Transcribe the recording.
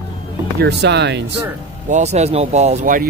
Your signs. Sure. Walz has no balls. Why do you